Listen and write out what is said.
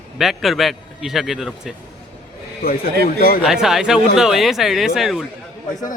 Back कर, back Isha की तरफ से। तो ऐसा तो उल्टा हो जाएगा। ऐसा ऐसा उल्टा हो, ये साइड, ये साइड उल्टा। ऐसा।